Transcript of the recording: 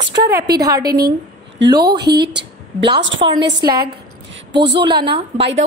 Extra rapid hardening, low heat, blast furnace slag, pozzolana. By the